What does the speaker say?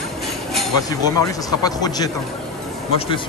On va suivre Omar, lui, ça sera pas trop jet. Hein. Moi, je te suis.